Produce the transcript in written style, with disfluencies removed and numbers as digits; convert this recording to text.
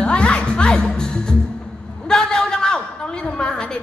เฮ้ยเฮ้ยเฮ้ย เดินเร็วจังเรา ต้องรีบทำมาหาเด็ก